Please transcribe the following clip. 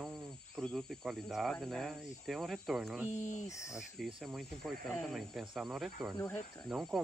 Um produto de qualidade, né? E ter um retorno, né? Isso. Acho que isso é muito importante também, pensar no retorno. No retorno. Não.